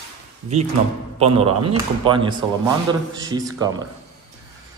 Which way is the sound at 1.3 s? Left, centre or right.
Centre.